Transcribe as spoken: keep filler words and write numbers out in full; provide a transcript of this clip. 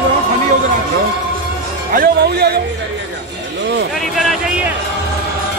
खाली हो जरा। आ जाओ बाबू जी, आ जाओ। हेलो। इधर आ जाइए।